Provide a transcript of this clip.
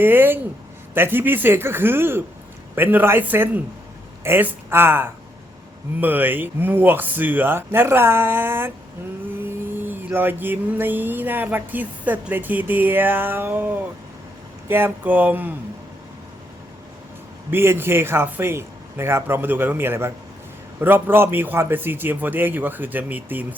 ง แต่ที่พิเศษก็คือ เป็นลายเซ็น SR เหมย หมวกเสือ น่ารัก รอยยิ้มนี้น่ารักที่สุดเลยทีเดียว แก้มกลม BNK Cafe นะครับ เรามาดูกันว่ามีอะไรบ้าง รอบๆมีความเป็น CGM48 อยู่ก็คือจะมีธีม